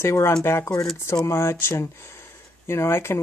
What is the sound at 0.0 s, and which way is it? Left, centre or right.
Speech, left.